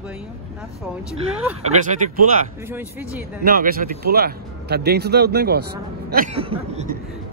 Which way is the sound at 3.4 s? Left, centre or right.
Right.